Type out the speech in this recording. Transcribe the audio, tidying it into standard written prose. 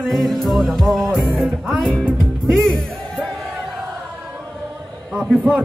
Lirico d'amore. Vai, di. No, più forte.